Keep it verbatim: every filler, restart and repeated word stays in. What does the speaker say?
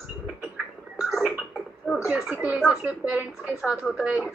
तो बेसिकली जैसे पेरेंट्स के साथ होता है।